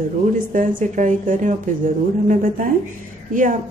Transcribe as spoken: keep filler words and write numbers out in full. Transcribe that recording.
ज़रूर इस तरह से ट्राई करें और फिर ज़रूर हमें बताएं। ये आप।